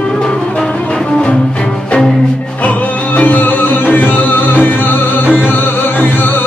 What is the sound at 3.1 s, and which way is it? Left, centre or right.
Music, left.